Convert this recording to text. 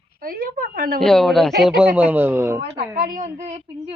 ஐயப்பா. ஐயோ, போட்டா. சரி, போதும் போதும் போதும் போதும். தக்காளியும் வந்து பிஞ்சு.